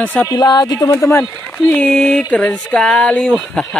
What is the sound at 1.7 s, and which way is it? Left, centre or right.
Speech, centre.